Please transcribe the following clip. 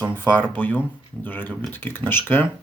Фарбою. Дуже люблю такі книжки.